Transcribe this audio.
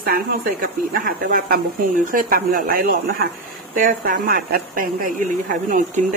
สานเฮาใส่กะปินะคะ แต่ว่าตำบักหุ่งนี่เคยตำแล้วหลายรอบนะคะ แต่สามารถดัดแปลงได้อีหลีค่ะพี่น้อง กินไ